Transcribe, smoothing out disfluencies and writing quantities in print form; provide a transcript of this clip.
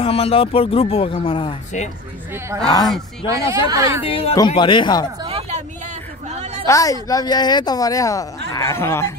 Han mandado por grupo, camarada. Sí. Ah. Yo no sé, pero individual. Con pareja. Ay, la viejeta pareja.